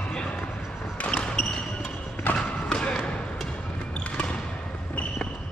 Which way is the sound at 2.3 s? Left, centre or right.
Left.